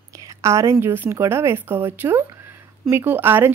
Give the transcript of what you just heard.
Orange జ్యూస్ని కూడా వేసుకోవచ్చు. మీకు ఆరెంజ్